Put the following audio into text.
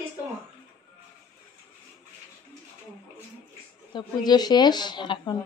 তো পুজো শেষ, এখন।